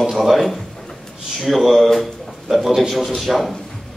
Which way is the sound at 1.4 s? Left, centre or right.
Centre.